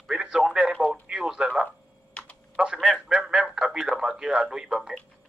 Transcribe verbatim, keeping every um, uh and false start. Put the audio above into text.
Félix yango nde ayeba odi ozala, parce que même, même, même Kabila, malgré anoyiba, mais.